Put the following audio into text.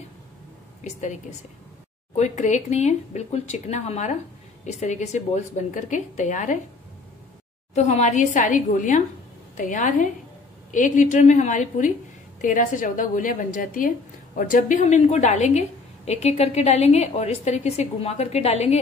इस तरीके से, कोई क्रैक नहीं है, बिल्कुल चिकना हमारा इस तरीके से बॉल्स बन करके तैयार है। तो हमारी ये सारी गोलियां तैयार हैं। 1 लीटर में हमारी पूरी 13 से 14 गोलियां बन जाती है। और जब भी हम इनको डालेंगे, एक एक करके डालेंगे और इस तरीके से घुमा करके डालेंगे।